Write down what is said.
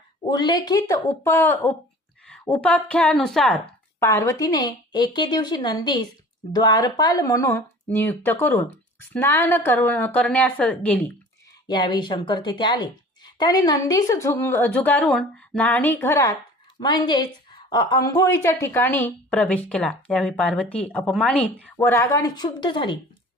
उल्लेखित उपाख्यानुसार पार्वतीने एके दिवशी नंदीस द्वारपाल म्हणून नियुक्त करून स्नान करण्यास गेली. यावेळी शंकर तेथे आले. त्याने नंदीस झुगारून न्हाणी घरात म्हणजेच अंघोळीच्या ठिकाणी प्रवेश केला. यावेळी पार्वती अपमानित व रागाने क्षुब्ध झाली.